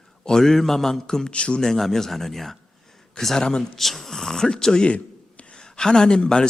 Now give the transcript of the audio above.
얼마만큼 준행하며 사느냐. 그 사람은 철저히 하나님 말씀.